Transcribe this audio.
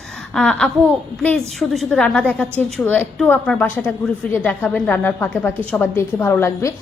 আপু প্লিজ শুধু শুধু রান্না দেখাচ্ছেন, শুধু একটু আপনার বাসাটা ঘুরে ফিরে দেখাবেন, রান্নার ফাঁকে ফাঁকে সবার দেখে ভালো লাগবে।